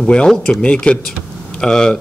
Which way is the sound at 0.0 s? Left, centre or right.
Centre.